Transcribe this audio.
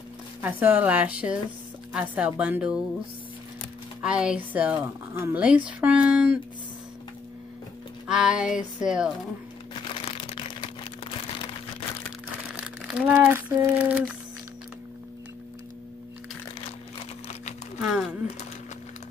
I sell lashes. I sell bundles. I sell lace fronts. I sell glasses.